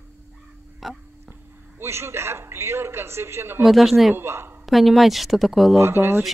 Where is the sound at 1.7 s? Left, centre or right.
Right.